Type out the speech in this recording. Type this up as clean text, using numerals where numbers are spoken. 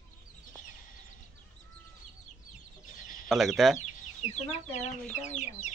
लगता है। इतना प्यारा बेटा।